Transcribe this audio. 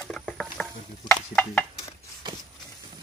Pergi putih situ.